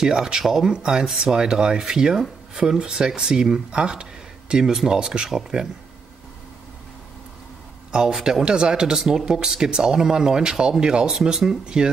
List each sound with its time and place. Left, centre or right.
0.0 s speech: centre
0.7 s speech: right
7.9 s speech: centre